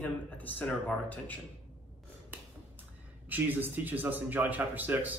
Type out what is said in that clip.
Him at the center of our attention. Jesus teaches us in John chapter 6.